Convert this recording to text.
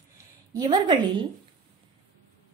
இவர்களில்.